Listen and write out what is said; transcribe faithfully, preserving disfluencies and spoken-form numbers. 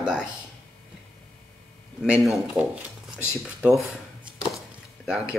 Dag. Mijn onkel, super tof. Dank je.